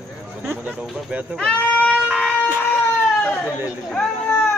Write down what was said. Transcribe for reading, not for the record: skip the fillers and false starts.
ముందట ఊపర్ బేత.